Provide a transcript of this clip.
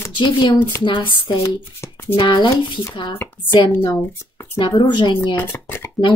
19 na live'ika ze mną, na wróżenie na